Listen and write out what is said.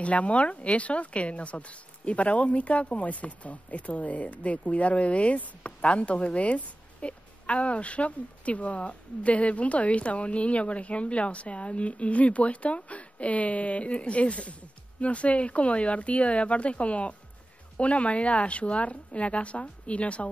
El amor ellos que nosotros. Y para vos, Mica, ¿cómo es esto? Esto de cuidar bebés, tantos bebés. A ver, yo, tipo, desde el punto de vista de un niño, por ejemplo, o sea, mi puesto es, no sé, es como divertido y aparte es como una manera de ayudar en la casa y no es